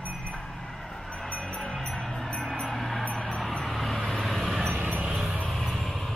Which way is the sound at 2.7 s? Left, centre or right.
Centre.